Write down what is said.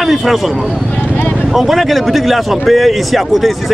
000 francs seulement. On connaît que les boutiques là sont payées ici à côté, ici.